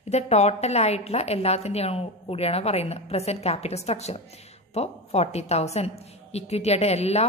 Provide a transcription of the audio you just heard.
ഇത് ടോട്ടലായിട്ടുള്ള എല്ലാത്തിന്റെയും കൂടിയാണ് പറയുന്നത് present capital structure. അപ്പോൾ 40,000 ഇക്വിറ്റി ആയിട്ട് എല്ലാ